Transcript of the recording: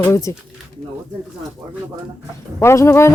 হয়েছে। পড়াশোনা করে না।